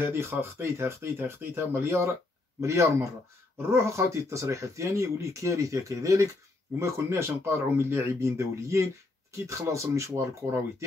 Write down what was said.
هذه خطيتها خطيتها خطيتها مليار مليار مرة. نروحوا خاوتي التصريح الثاني ولي كارثة كذلك، وما كناش نقارعوا من لاعبين دوليين كي تخلص المشوار الكروي.